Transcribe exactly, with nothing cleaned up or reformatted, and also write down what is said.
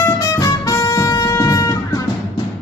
(no speech)